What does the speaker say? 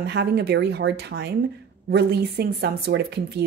Having a very hard time releasing some sort of confusion.